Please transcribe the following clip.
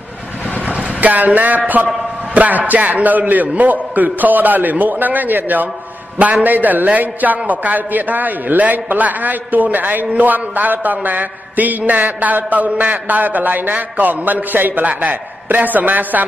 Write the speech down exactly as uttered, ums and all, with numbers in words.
កាលណាផុតប្រាសចាកនៅលាមក គឺធរដល់លាមកហ្នឹងណាញាតិញោម បានន័យតែលែងចង់មកកើតទៀតហើយ លែងប្រឡាក់ហើយ ទោះអ្នកឯងនាំដើរតង់ណា ទីណា ដើរទៅណា ដើរកន្លែងណា ក៏មិនខ្ចីប្រឡាក់ដែរ។ ព្រះសម្មាសម្